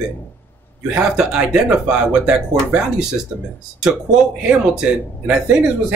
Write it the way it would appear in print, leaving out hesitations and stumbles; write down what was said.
in. You have to identify what that core value system is. To quote Hamilton, and I think this was